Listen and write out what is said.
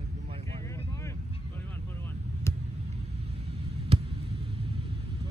41, 41.